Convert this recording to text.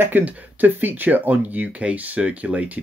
Second, to feature on UK circulated